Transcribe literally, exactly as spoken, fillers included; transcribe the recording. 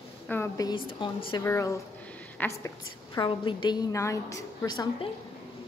Uh, based on several aspects, probably day, night, or something.